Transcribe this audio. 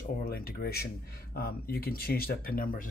Overlay integration. You can change that PIN number.